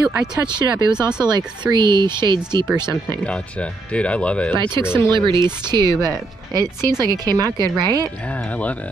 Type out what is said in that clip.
I touched it up. It was also like 3 shades deep or something. Gotcha. Dude, I love it. But I took some liberties too, but it seems like it came out good, right? Yeah, I love it.